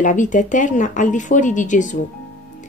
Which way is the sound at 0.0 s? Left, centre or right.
Left.